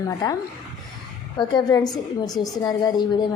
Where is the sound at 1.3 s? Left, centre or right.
Centre.